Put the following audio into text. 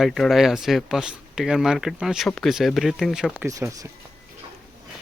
টড়াই আছে, 5 টাকার মার্কেট, মানে সব কিছু, এভরিথিং সব কিছু আছে।